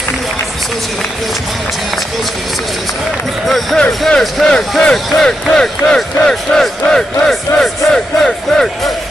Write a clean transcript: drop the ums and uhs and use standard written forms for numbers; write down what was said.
Associate head coach Mike Jaskowski, assistants Kurt, Kurt, Kurt, Kurt, Kurt, Kurt, Kurt, Kurt, Kurt, Kurt, Kurt, Kurt, Kurt, Kurt, Kurt.